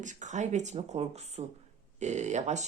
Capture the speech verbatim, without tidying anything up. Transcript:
Kaybetme korkusu e, yavaş.